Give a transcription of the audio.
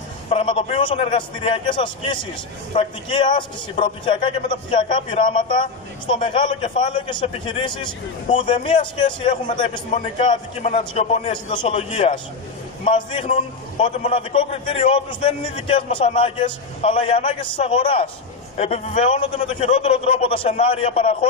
Πραγματοποιούσαν εργαστηριακές ασκήσεις, πρακτική άσκηση, προπτυχιακά και μεταπτυχιακά πειράματα στο μεγάλο κεφάλαιο και στις επιχειρήσεις που ουδεμία σχέση έχουν με τα επιστημονικά αντικείμενα της γεωπονίας και της δασολογίας. Μας δείχνουν ότι μοναδικό κριτήριό τους δεν είναι οι δικές μας ανάγκες, αλλά οι ανάγκες της αγοράς. Επιβεβαιώνονται με το χειρότερο τρόπο τα σενάρια παραχώρησης.